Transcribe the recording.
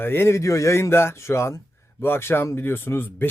Yeni video yayında şu an. Bu akşam biliyorsunuz.